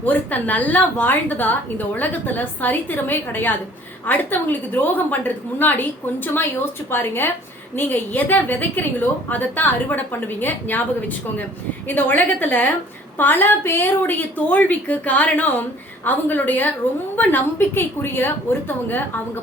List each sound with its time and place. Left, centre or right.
0.0 s a woman's voice: left
11.9 s a woman's voice: left